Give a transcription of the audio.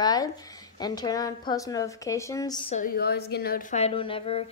And turn on post notifications so you always get notified whenever